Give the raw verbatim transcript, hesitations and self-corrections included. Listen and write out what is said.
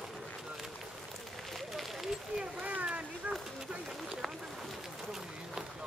你喜欢啊？你这四川用这样子。